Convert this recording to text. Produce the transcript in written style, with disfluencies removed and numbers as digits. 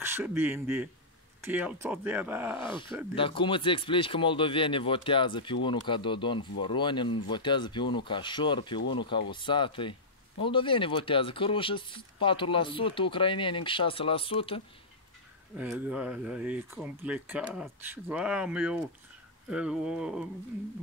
Și vinde. Că el tot era. Dar cum îți explici că moldovenii votează pe unul ca Dodon Voronin, votează pe unul ca Șor, pe unul ca Usatăi? Moldovenii votează, că rușii 4%, ucrainenii încă 6%. Da, e complicat. Și am eu.